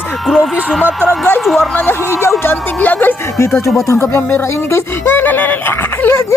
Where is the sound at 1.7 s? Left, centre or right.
Left.